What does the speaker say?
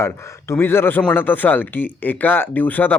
तुम्ही जर असं म्हणत असाल की एका दिवसात.